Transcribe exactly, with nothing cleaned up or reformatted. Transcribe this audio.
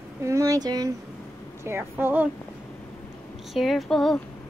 My turn. Careful. Careful.